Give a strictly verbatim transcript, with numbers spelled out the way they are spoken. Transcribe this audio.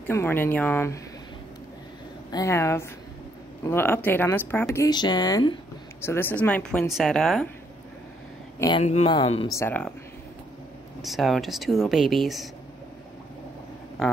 Good morning, y'all. I have a little update on this propagation. So this is my poinsettia and mum setup. So just two little babies.